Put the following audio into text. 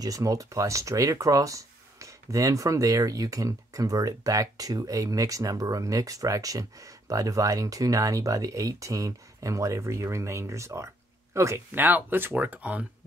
Just multiply straight across. Then from there, you can convert it back to a mixed number or a mixed fraction by dividing 290 by the 18 and whatever your remainders are. Okay, now let's work on